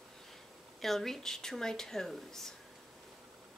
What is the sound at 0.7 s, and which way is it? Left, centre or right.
Speech, centre.